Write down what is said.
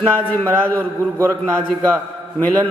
नाथ जी महाराज और गुरु गोरखनाथ जी का मिलन।